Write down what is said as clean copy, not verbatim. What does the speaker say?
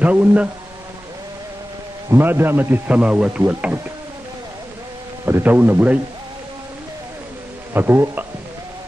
Tawunna, ma damati samawatu wal ard. A te tawunna buray. A ko,